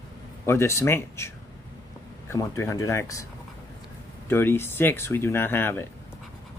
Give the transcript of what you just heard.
Or the smash. Come on, 300x. 36, we do not have it.